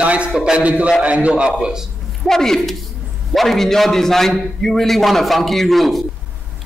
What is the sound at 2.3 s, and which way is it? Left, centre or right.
A woman's voice, centre.